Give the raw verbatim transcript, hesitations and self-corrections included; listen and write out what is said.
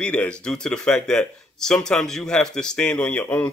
Benavidez due to the fact that sometimes you have to stand on your own.